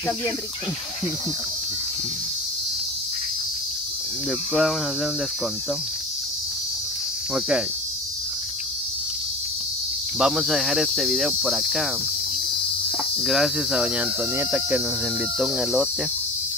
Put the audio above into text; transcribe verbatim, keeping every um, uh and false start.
Está bien rico. Después vamos a hacer un descontón. Ok. Vamos a dejar este video por acá. Gracias a doña Antonieta que nos invitó un elote.